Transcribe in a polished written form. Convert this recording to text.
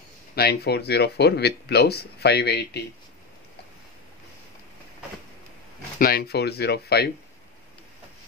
9404 with blouse 580. 9405.